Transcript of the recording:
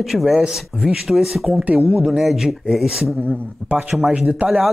Tivesse visto esse conteúdo, né, de esse parte mais detalhada.